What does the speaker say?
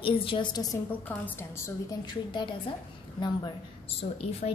Is just a simple constant, so we can treat that as a number. So if I